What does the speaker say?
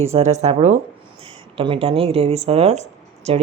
સરસ આપણું ટમેટાની ગ્રેવી સરસ. ચડી.